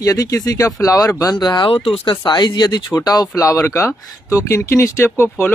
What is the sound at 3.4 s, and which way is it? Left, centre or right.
Speech, left.